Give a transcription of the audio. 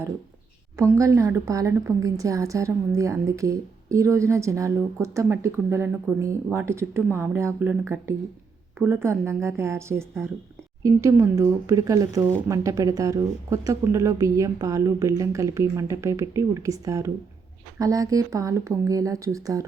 పొంగల్ నాడు పాలను పొంగించే ఆచారం ఉంది. అందుకే ఈ రోజున జనాలు కొత్త మట్టి కుండలను కొని వాటి చుట్టూ మామిడి ఆకులను కట్టి పూలతో అందంగా తయారు చేస్తారు. ఇంటి ముందు పిడకలతో మంట పెడతారు. కొత్త కుండలో బియ్యం, పాలు, బెల్లం కలిపి మంటపై పెట్టి ఉడికిస్తారు. అలాగే పాలు పొంగేలా చూస్తారు.